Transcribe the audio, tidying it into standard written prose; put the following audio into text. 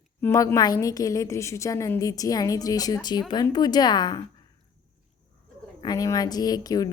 मग माईने केले त्रिशूच्या नंदीची आणि त्रिशूची पण पूजा. आणि माझी एक क्यूट.